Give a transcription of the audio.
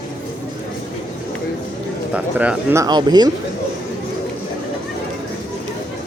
Так, треба на обгін.